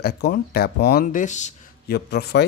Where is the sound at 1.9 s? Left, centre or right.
Left.